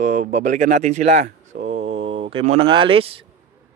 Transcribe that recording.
So, babalikan natin sila. So, kayo muna nga alis.